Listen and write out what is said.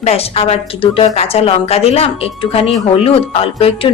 ব্যাস, আবার কি দুটো কাঁচা লঙ্কা দিলাম, একটুখানি হলুদ, অল্প একটু।